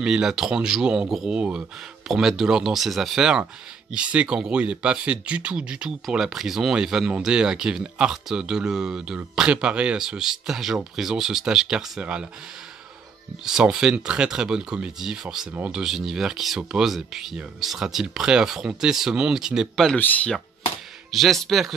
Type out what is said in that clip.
Mais il a 30 jours en gros pour mettre de l'ordre dans ses affaires. Il sait qu'en gros il n'est pas fait du tout, du tout pour la prison et va demander à Kevin Hart de le préparer à ce stage en prison, ce stage carcéral. Ça en fait une très très bonne comédie, forcément, deux univers qui s'opposent, et puis sera-t-il prêt à affronter ce monde qui n'est pas le sien? J'espère que